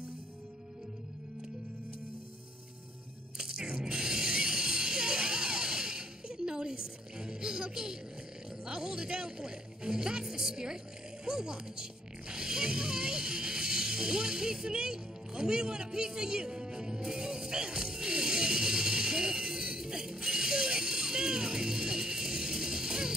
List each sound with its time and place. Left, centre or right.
3.3 s music: centre
8.6 s speech: centre
11.2 s zipper: centre